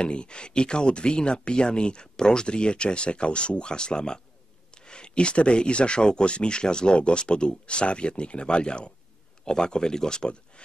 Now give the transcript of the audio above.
I kao od vina pijani proždrijeće se kao suha slama. Iz tebe je izašao ko smišlja zlo Gospodu, savjetnik nevaljao. Ovako veli Gospod.